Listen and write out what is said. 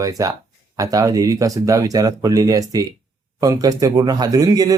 आता देविका सुद्धा विचारात पडलेली असते. पंकज तर पूर्ण हादरून गेले.